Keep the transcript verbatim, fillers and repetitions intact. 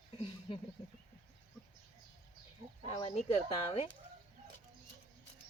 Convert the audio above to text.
આવા નીકળતા હવે.